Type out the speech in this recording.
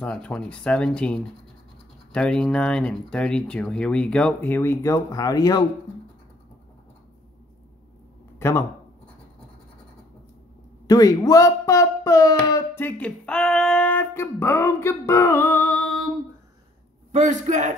20, 17, 39, and 32. Here we go. Here we go. Howdy ho. Come on. 3. Whoop, up, up. Ticket 5. Kaboom, kaboom. First scratch.